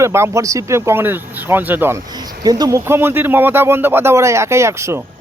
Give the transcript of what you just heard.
বামফ্রন্ট, সিপিএম, কংগ্রেস সংসদ দল, কিন্তু মুখ্যমন্ত্রী মমতা বন্দ্যোপাধ্যায় ওরা একাই 100।